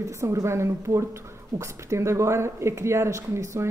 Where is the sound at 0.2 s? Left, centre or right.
Right.